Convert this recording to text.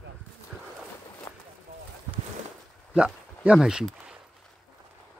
لا يمها شيء.